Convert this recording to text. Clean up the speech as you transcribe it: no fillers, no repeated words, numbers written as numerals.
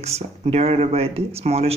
X divided by the smallest.